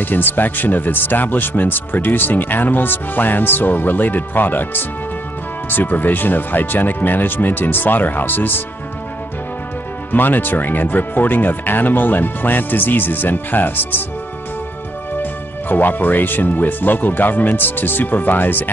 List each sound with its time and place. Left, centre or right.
0.0 s speech: left
10.1 s speech: left
15.7 s speech: left